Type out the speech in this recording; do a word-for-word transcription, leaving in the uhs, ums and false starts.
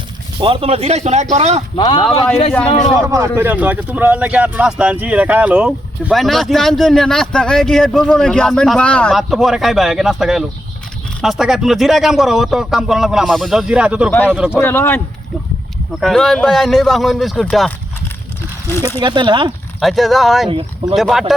ওর তোমরা জিরাইছো না একবার? না ভাই, জিরাইছি না। সর্বনাশ কইরা তো আচ্ছা, তোমরা লাগে আর নাস্তা আনছি, এটা খাইলো। ভাই নাস্তা আনছেন না, নাস্তা খাই কি হেড বলবো নাকি আনবেন ভাত? ভাত তো পরে খাইবা, আগে নাস্তা খাইলো। নাস্তা খাই তোমরা জিরা কাম করো, ও তো কাম করো না কোনো আমার, বুঝছো? জিরা তো তোর করো, তোর করো। নয় ভাই, আইন নেই বাঙ্গন বিস্কুটটা। ঠিক আছে তাহলে, হ্যাঁ। আচ্ছা যা হয় তে বাটটা।